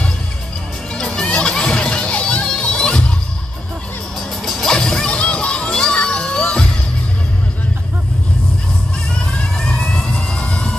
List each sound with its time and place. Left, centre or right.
0.9 s music: centre
4.5 s music: centre
4.7 s crowd: centre
9.2 s vehicle: centre